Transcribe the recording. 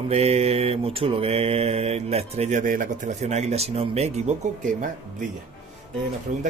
Nombre muy chulo, que es la estrella de la constelación Águila, si no me equivoco, que más brilla. Nos pregunta.